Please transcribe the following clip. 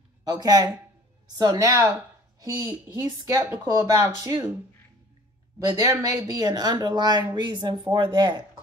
Okay? So now he's skeptical about you, but there may be an underlying reason for that.